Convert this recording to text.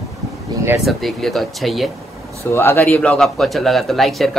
Ring light सब देख लिया तो अच्छा ही है। सो अगर ये ब्लॉग आपको अच्छा लगा तो लाइक शेयर।